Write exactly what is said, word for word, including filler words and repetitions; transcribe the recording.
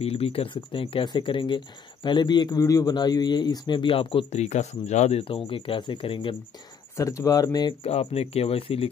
Appeal भी कर सकते हैं। कैसे करेंगे, पहले भी एक वीडियो बनाई हुई है, इसमें भी आपको तरीका समझा देता हूँ कि कैसे करेंगे। सर्च बार में आपने के वाई सी लिख।